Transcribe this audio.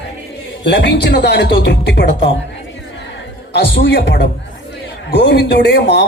లభించిన దానితో తృప్తి పడతాం, అసూయ పడం. గోవిందుడే మా.